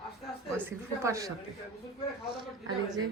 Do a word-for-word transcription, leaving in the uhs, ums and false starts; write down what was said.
ওয়াসির ফুপার সাথে। আর এই যে।